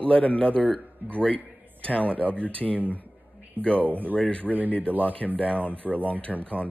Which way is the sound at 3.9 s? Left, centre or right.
Right.